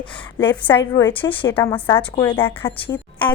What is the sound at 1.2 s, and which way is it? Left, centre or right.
Speech, left.